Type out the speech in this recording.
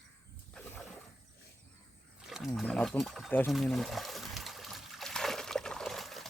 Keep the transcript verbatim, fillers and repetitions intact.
ഉം, അതിനകത്തും അത്യാവശ്യം മീനുണ്ട്.